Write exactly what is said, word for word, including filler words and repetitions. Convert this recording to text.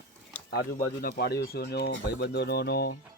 આજુબાજુના પાડોશીઓનો, ભાઈબંધોનો.